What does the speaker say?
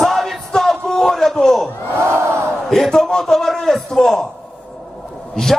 За відставку уряду! І тому, товариство, я